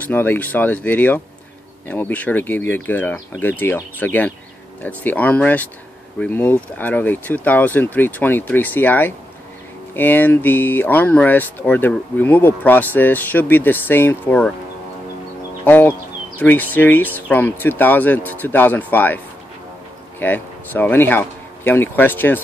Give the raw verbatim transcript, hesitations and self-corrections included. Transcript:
Know that you saw this video, and we'll be sure to give you a good uh, a good deal. So again, that's the armrest removed out of a two thousand three twenty-three C I, and the armrest or the removal process should be the same for all three series from two thousand to two thousand five. Okay, so anyhow, if you have any questions,